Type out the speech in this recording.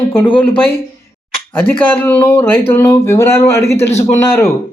కొనుగోలుపై అధికారులను, రైతులను వివరాలు అడిగి తెలుసుకున్నారు.